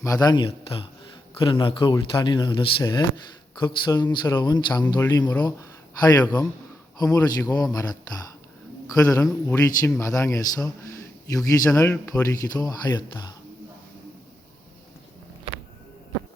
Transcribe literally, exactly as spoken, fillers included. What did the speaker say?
마당이었다. 그러나 그 울타리는 어느새 극성스러운 장돌림으로 하여금 허물어지고 말았다. 그들은 우리 집 마당에서 유기전을 벌이기도 하였다.